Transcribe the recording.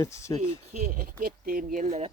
Çiçek. İyi ki gittiğim yerlere.